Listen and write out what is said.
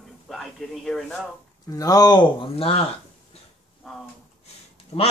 But I didn't hear a no. No, I'm not. Oh. Come on.